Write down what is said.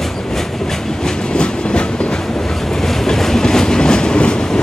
(no speech)